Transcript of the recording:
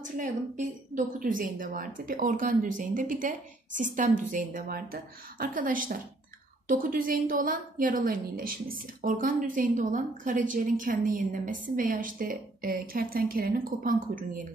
Hatırlayalım, bir doku düzeyinde vardı, bir organ düzeyinde, bir de sistem düzeyinde vardı. Arkadaşlar, doku düzeyinde olan yaraların iyileşmesi, organ düzeyinde olan karaciğerin kendini yenilemesi veya işte kertenkelenin kopan kuyruğunu yenilemesi.